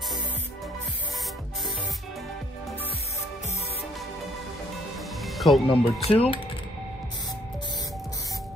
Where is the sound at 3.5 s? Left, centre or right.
Left.